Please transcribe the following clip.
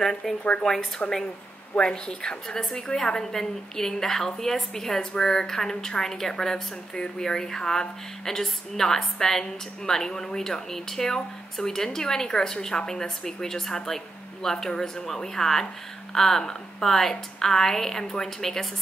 I think we're going swimming when he comes. So this week we haven't been eating the healthiest because we're kind of trying to get rid of some food we already have and just not spend money when we don't need to. So we didn't do any grocery shopping this week. We just had like leftovers and what we had. But I am going to make us a